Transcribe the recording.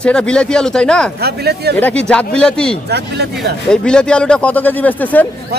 সেটা বিলাতি আলু তাই না? হ্যাঁ, বিলাতি আলু। এটা কি জাত বিলাতি? জাত বিলাতি। এই বিলাতি আলুটা কত কেজি বেচতেছেন?